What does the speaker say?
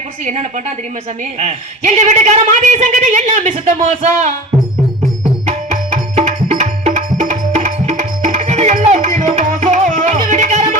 புருஷன் என்னென்ன பண்றான் தெரியுமா சாமி? எங்க வீட்டுக்கார மாதே சங்கதி எல்லாமே சுத்த மோசம். எல்லாத்திலும் மோசம். எங்க வீட்டுக்கார.